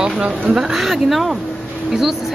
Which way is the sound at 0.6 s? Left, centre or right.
Centre.